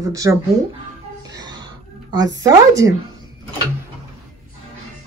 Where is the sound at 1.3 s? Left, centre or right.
Centre.